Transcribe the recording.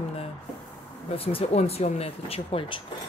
В смысле, он съемный, этот чехольчик.